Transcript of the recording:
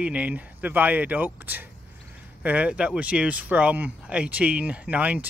The viaduct that was used from 1890.